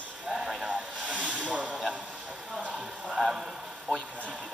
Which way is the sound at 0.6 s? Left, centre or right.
Right.